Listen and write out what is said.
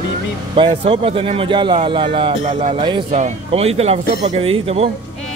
Para sopa tenemos ya la esa. ¿Cómo dijiste la sopa que dijiste vos?